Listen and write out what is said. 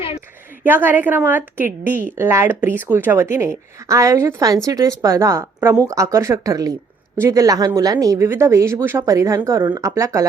या कार्यक्रमात किड्डी lad pre स्कूलच्या वतीने आयोजित फॅन्सी ड्रेस स्पर्धा प्रमुख आकर्षक ठरली, जिथे लहान मुलांनी विविध वेशभूषा परिधान करून आपला कला.